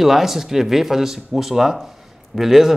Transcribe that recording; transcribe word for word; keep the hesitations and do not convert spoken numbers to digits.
Ir lá e se inscrever, fazer esse curso lá, beleza?